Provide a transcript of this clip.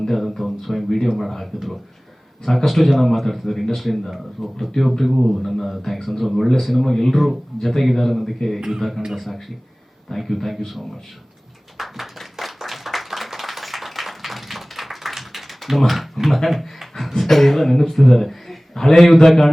ಆದಂಥ ಒಂದು ಸ್ವಯಂ ವಿಡಿಯೋ ಮಾಡಿ ಹಾಕಿದ್ರು. ಸಾಕಷ್ಟು ಜನ ಮಾತಾಡ್ತಿದ್ದಾರೆ ಇಂಡಸ್ಟ್ರಿಯಿಂದ. ಸೊ ಪ್ರತಿಯೊಬ್ಬರಿಗೂ ನನ್ನ thanks. ಅಂದರೆ ಒಂದು ಒಳ್ಳೆ ಸಿನಿಮಾ ಎಲ್ಲರೂ ಜೊತೆಗಿದ್ದಾರೆ ಅನ್ನೋದಕ್ಕೆ ಯುದ್ಧಕಾಂಡ ಸಾಕ್ಷಿ. Thank you, thank you so much. ನಮ್ಮ ಸರ್ ಎಲ್ಲ ನೆನಪಿಸ್ತಿದ್ದಾರೆ ಹಳೆ ಯುದ್ಧಕಾಂಡ.